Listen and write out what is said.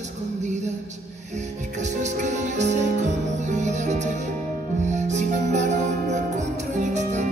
Escondidas. El caso es que ya sé cómo olvidarte. Sin embargo, no encuentro el instante.